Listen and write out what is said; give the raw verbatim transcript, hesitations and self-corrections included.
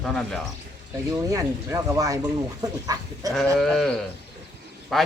เท่านั้นแหล้ว ก็อยู่เฮียนเราก็ว่าให้เบิ่งลูกเบิ่งหลาน เออ